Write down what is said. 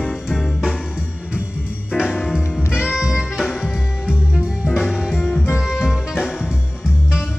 (no speech)